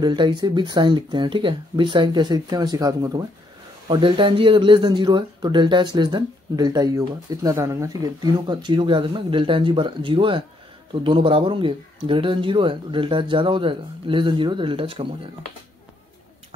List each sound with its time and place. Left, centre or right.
0.0 s speech: centre